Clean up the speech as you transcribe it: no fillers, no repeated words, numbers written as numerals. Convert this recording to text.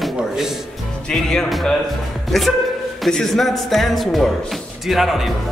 Wars. It's JDM, cuz. This is not Stance Wars. Dude, I don't even know.